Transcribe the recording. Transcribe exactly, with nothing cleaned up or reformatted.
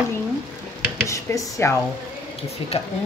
Molhinho especial, que fica um.